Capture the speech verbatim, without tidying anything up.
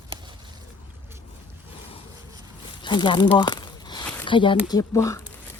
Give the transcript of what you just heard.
ขยันบ่ ขยันเก็บบ่